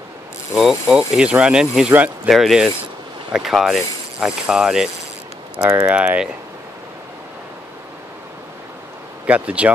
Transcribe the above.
Oh, he's running. He's running. There it is. I caught it. I caught it. All right. Got the jump.